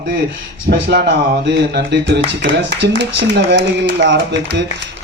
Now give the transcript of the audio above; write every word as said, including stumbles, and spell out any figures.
வந்து ஸ்பெஷலாக நான் வந்து நன்றி தெரிவிச்சுக்கிறேன். சின்ன சின்ன வேலைகள் ஆரம்பித்து.